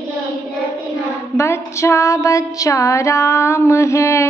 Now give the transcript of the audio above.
बच्चा बच्चा राम है।